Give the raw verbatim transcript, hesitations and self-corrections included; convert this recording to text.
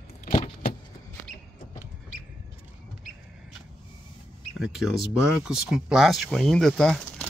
Aqui, ó, os bancos com plástico ainda, tá?